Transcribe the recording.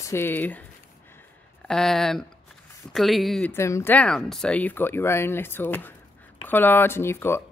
To glue them down. So you've got your own little collage and you've got